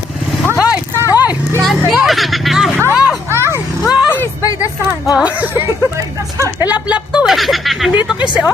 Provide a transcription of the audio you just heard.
Hoy! Hoy! Hoy! Ah! Kiss by the sun. Oh. Lap-lap to eh. Hindi to kiss eh. Oh.